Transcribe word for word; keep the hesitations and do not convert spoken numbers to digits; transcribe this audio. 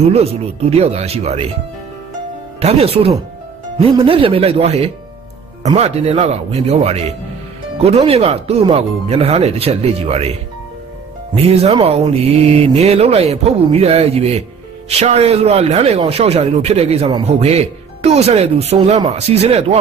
လူလွတ်ဆိုလို့သူတယောက်သာရှိပါတယ်။ဒါဖြင့်စိုးထွန်းနင်မနဲ့ပြန်မဲလိုက်သွားဟဲ့။အမတင်တင်လာကဝင်ပြောပါတယ်။ကိုထွန်းမြင့်ကသူ့အမကိုမျက်နှာထားနဲ့တစ်ချက်လှည့်ကြည့်ပါတယ်။နေစမ်းပါအောင်လीနေလုံးလိုက်ရင်ဖုတ်ဘူးမိတယ်ကြီးပဲ။ရှာတယ်ဆိုတာလမ်းလေကောင်ရှောက်ရှာနေလို့ဖြစ်တဲ့ကိစ္စမှမဟုတ်ပဲ။သူ့အဆက်နဲ့သူစုံစမ်းမှာအစီအစဉ်နဲ့သွား။